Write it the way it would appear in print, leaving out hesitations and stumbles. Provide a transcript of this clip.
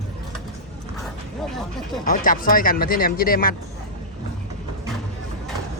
เอาจับสร้อยกันมาที่เนี่ยมันจะได้มัด